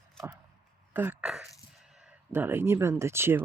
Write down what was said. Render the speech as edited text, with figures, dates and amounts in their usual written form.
O, tak. Dalej nie będę cięła.